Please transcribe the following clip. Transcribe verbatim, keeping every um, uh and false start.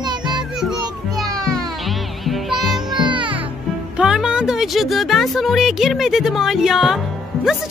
Nasıl çekeceğim? Parmağım. Parmağın da acıdı. Ben sana oraya girme dedim Alya. Nasıl?